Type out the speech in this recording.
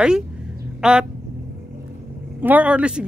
At more or less.